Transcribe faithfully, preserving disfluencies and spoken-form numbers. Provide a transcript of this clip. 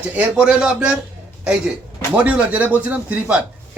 এরপরে হলো আপনার এই যে মডিউলার, যেটা বলছিলাম থ্রি পার্ট।